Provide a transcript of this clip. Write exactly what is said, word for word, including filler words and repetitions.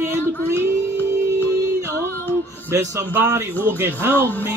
To breathe. Oh, there's somebody who can help me.